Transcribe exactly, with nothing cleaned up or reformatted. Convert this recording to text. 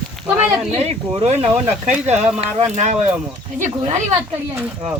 કમાઈ લે. નહીં, ઘોડો નવો નખાઈ જશે, મારવા ના હોય આમાં. હજી ઘોડાની વાત કરી આવી. હા.